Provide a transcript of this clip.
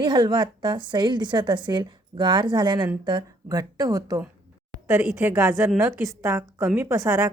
हलवा आत्ता सैल दिसत असेल, गार झाल्यानंतर घट्ट होतो. तर इथे गाजर न किसता कमी पसारा.